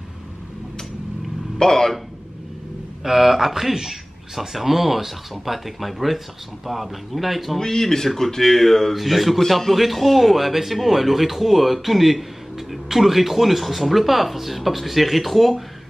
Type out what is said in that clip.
Pas mal. Après, sincèrement, ça ressemble pas à Take My Breath, ça ressemble pas à Blinding Lights, hein. Oui, mais c'est le côté C'est juste le côté un peu rétro. Ah bah c'est bon, le rétro, tout le rétro ne se ressemble pas. Enfin, c'est pas parce que c'est rétro.